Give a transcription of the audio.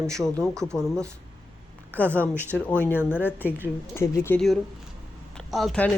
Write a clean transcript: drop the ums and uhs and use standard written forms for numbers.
Olduğum kuponumuz kazanmıştır. Oynayanlara tebrik ediyorum. Alternatif.